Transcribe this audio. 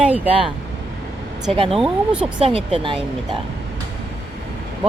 아이가 제가 너무 속상했던 아이입니다.